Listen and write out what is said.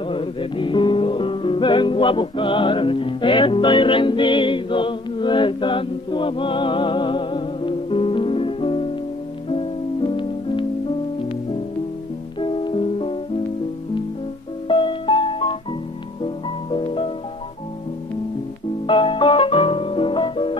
De nido vengo a buscar, estoy rendido de tanto amar.